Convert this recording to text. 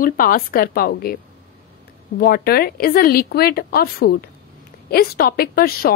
पास कर पाओगे। Water is a liquid और फूड। इस टॉपिक पर।